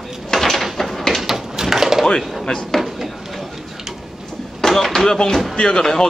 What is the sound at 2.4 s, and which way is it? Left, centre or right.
Drawer open or close, left.